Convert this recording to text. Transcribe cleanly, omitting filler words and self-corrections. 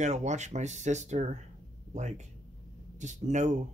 Gotta watch my sister, like, just know.